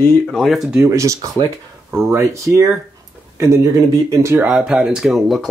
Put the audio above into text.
And all you have to do is just click right here, and then you're going to be into your iPad, and it's going to look